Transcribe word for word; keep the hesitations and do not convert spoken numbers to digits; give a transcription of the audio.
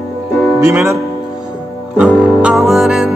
B minor. I wouldn't.